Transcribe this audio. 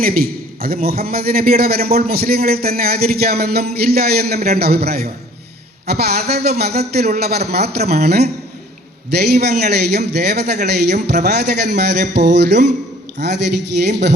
നബി, അത് മുഹമ്മദ് നബിയുടെ വരുമ്പോൾ മുസ്ലിങ്ങളിൽ തന്നെ ആചരിക്കാമെന്നും ഇല്ല എന്നും രണ്ട് അഭിപ്രായമാണ്. അപ്പോൾ അതത് മതത്തിലുള്ളവർ മാത്രമാണ് ദൈവങ്ങളെയും ദേവതകളെയും പ്രവാചകന്മാരെ പോലും ആദരിക്കുകയും.